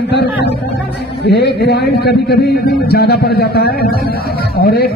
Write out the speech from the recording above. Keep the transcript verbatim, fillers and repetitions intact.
एक पॉइंट कभी कभी ज्यादा पड़ जाता है और एक।